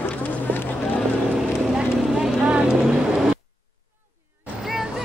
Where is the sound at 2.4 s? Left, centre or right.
Right.